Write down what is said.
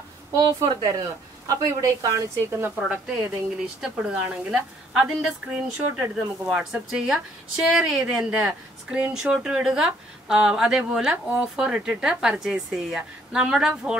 Offer തരുന്നത്. അപ്പൊ ഇവിടെ കാണിച്ചേക്കുന്ന പ്രൊഡക്റ്റ് ഏതെങ്കിലും ഇഷ്ടപ്പെടുകയാണെങ്കിൽ അതിന്റെ സ്ക്രീൻഷോട്ട് എടുത്ത് നമുക്ക് വാട്സപ്പ് ചെയ്യുക, ഷെയർ ചെയ്ത് എന്റെ സ്ക്രീൻഷോട്ട് ഇടുക, അതേപോലെ ഓഫർ ഇട്ടിട്ട് പർച്ചേസ് ചെയ്യുക. നമ്മുടെ ഫോൺ.